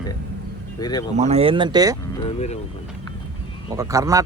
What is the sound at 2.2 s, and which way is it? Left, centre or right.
Speech, centre.